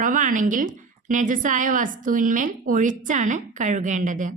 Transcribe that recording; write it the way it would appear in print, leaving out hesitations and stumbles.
കുറവാണെങ്കിൽ നജസായ വസ്തുവിന്മേൽ ഒഴിച്ചാണ് കഴുകേണ്ടത്.